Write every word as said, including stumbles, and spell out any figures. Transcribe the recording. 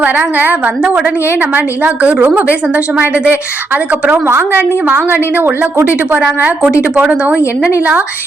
வராங்க. வந்த உடனே நம்ம நிலாக்கு ரொம்பவே சந்தோஷமாயிடுது. அதுக்கப்புறம் வாங்க அண்ணி வாங்க அண்ணின்னு உள்ள கூட்டிட்டு போறாங்க. கூட்டிட்டு போனதும், என்ன நிலா?